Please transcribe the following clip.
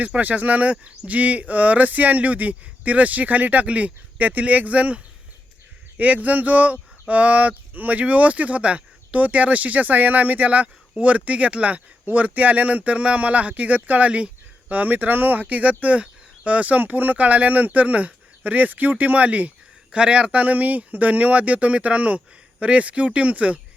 प्रशासनानं जी रस्सी आणली होती ती रस्सी खाली टाकली. त्यातील एक जण जो म्हणजे व्यवस्थित होता तो त्या रस्सीच्या साह्यानं आम्ही त्याला वरती घेतला. वरती आल्यानंतरनं आम्हाला हकीकत कळाली. मित्रांनो, हकीकत संपूर्ण कळाल्यानंतरनं रेस्क्यू टीम आली. खऱ्या अर्थानं मी धन्यवाद देतो मित्रांनो रेस्क्यू टीमचं.